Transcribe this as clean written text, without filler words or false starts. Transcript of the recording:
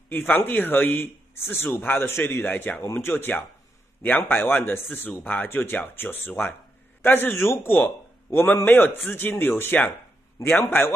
以房地合一45%的税率来讲，我们就缴200万的45%，就缴90万。但是如果我们没有资金流向，200万。